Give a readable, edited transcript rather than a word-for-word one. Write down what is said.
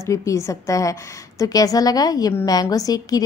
भी पी सकता है। तो कैसा लगा ये मैंगो शेक की?